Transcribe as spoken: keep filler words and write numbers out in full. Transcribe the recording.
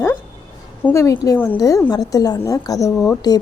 உங்கள் வீட்லேயும் வந்து மரத்திலான கதவோ டேபிள்.